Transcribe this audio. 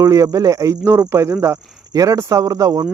ಈರುಳ್ಳಿಯ ಬೆಲೆ 500 ರೂಪಾಯಿದಿಂದ 2100.